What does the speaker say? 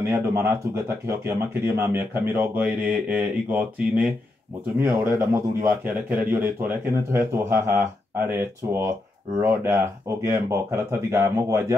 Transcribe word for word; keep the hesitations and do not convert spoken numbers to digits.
Nĩ andũ maratungata kĩho kĩa makĩria ma mĩaka mĩrongo ĩrĩ e, igoti-inĩ. Mũtumia ũrenda mũthuri wake arekererio, rĩtwa rĩake nĩ tũhetwo haha, aretwo Rhoda Ogembo. Karatathi ga mũgwanja.